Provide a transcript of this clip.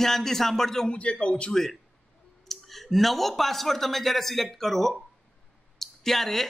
ધ્યાનથી સાંભળજો હું જે કહું છું એ. નવો પાસવર્ડ તમે જ્યારે સિલેક્ટ કરો ત્યારે.